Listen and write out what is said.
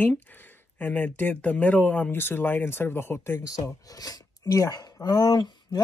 And it did the middle used to light instead of the whole thing. So yeah,